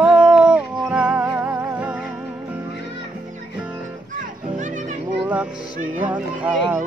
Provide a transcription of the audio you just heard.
Mulak sian hau.